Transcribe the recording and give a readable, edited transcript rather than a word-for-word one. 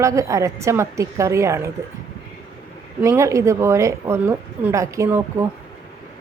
മുളക് അരച്ച മത്തിക്കറിയാണിത്. നിങ്ങൾ ഇതുപോലെ ഒന്ന് ഉണ്ടാക്കി നോക്കൂ.